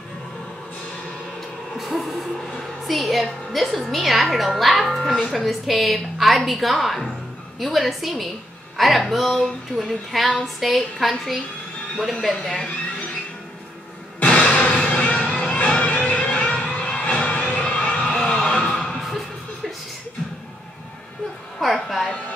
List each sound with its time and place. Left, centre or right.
1.8 s a woman's voice: centre
14.2 s music: left
18.9 s music: centre
21.5 s music: centre